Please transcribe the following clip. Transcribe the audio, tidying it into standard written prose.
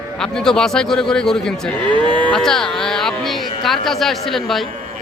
আপনি তো বাছাই করে করে গরু কিনছেন। আচ্ছা, আপনি কার কাছে আসছিলেন ভাই?